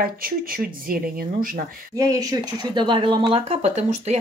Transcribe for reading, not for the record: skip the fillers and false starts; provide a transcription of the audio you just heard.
Чуть-чуть зелени нужно. Я еще чуть-чуть добавила молока, потому что я